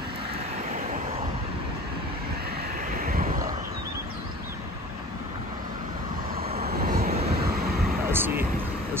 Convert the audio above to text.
اسی